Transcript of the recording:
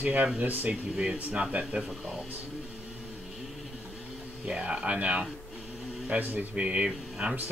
You have this ATV, it's not that difficult. Yeah, I know. Fastest ATV. I'm still.